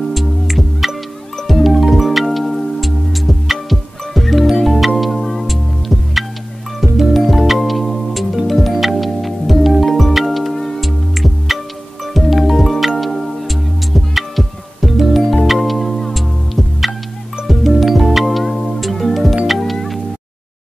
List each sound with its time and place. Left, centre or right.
0.1 s music: centre